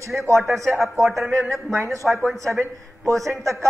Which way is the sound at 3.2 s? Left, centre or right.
Right.